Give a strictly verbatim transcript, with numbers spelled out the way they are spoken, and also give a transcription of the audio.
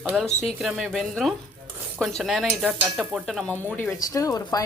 அதால் சீக்கிரமே வெந்துடும். கொஞ்ச நேரம் இதை தட்டை போட்டு நம்ம மூடி வச்சுட்டு ஒரு ஃபைவ்.